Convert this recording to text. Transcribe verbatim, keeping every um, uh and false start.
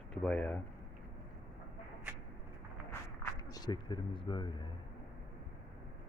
Tuttu bayağı. Çiçeklerimiz böyle.